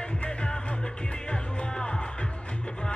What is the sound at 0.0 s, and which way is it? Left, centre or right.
Music, left.